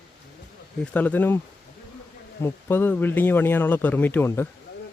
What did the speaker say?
ഈ സ്ഥലത്തിനും 30 ബിൽഡിങ് പണിയാനുള്ള പെർമിറ്റും ഉണ്ട്.